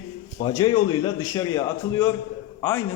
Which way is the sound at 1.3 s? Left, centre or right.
Centre.